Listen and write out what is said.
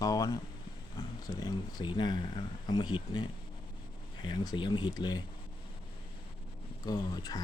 ตนะครับแสดงสีหน้าอำมหิตนะ แผงสีอำมหิตเลย ก็ฉ